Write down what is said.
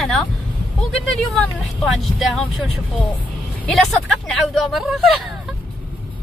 وقلنا اليوم نحطو عند جداهم نمشيو نشوفوا الا صدقت نعاودوها مرة أخرى.